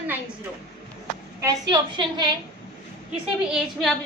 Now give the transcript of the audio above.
90 ऐसी ऑप्शन है, किसी भी एज में आप।